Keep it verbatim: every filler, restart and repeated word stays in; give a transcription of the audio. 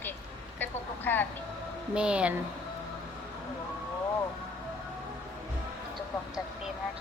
ติไปพบลูกค้าติ แม่น โอ้ เจ้าของจัดเต็มนะ